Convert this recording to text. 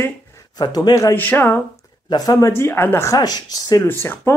Fatomer Aïcha, la femme a dit Anachash, c'est le serpent.